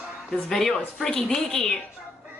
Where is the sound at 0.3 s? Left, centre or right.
Centre.